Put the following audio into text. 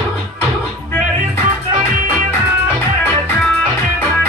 तेरी सुथरी लागे।